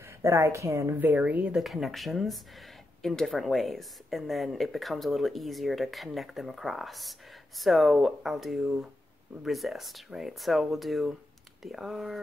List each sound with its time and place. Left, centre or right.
0.0 s a woman's voice: right
0.9 s a woman's voice: right
1.6 s speech: centre